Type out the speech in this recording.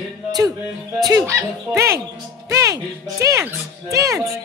2, 2, bang, bang, dance, dance.